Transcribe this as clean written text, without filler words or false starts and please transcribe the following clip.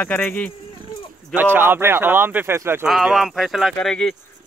करेगी जो। अच्छा, आपने अवाम पे फैसला छोड़ दिया। अवाम फैसला करेगी।